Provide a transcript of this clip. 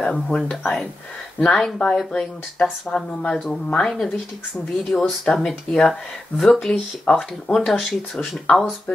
Eurem Hund ein Nein beibringt. Das waren nun mal so meine wichtigsten Videos, damit ihr wirklich auch den Unterschied zwischen Ausbildung